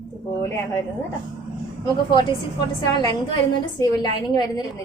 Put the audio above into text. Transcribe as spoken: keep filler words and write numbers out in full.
ഇതുപോലെയാണ് വരുന്നത് കേട്ടോ. നമുക്ക് forty six forty seven length വരുന്നുണ്ട്. സ്ലീവ് ലൈനിങ് വരുന്നില്ല.